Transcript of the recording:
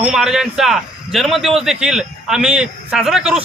महाराजांचा जन्मदिवस देखील आम्ही साजरा करू.